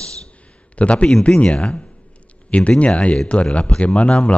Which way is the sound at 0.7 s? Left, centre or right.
Left.